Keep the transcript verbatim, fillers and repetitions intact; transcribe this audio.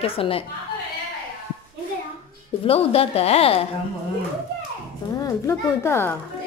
சொன்னேன். இவ்வளோ உதாத்த? ஆ, இவ்வளோ போகுதா?